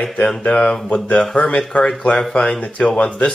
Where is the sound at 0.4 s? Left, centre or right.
Left.